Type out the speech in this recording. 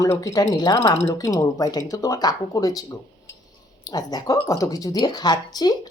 আমলকিটা নিলাম, আমলকি মোরব্বা, এটা কিন্তু তোমার কাকু করেছে গো। আর দেখো কত কিছু দিয়ে খাচ্ছি।